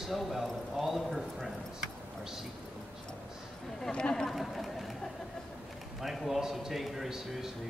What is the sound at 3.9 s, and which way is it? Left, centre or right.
Speech, centre.